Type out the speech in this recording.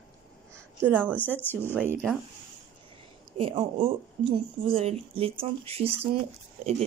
de la recette, si vous voyez bien. Et en haut, donc vous avez les temps de cuisson et les